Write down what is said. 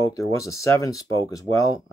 There was a 7-spoke as well.